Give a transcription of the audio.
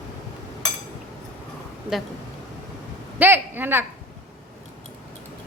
দেখো, দে এখানে রাখ।